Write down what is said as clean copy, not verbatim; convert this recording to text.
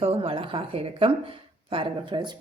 மிகவும் அழகாக இருக்கும். பாருங்கள் ஃப்ரெண்ட்ஸ்.